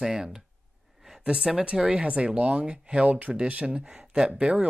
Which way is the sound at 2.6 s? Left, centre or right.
Right.